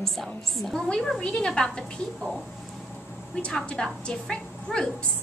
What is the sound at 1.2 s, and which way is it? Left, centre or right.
Speech, centre.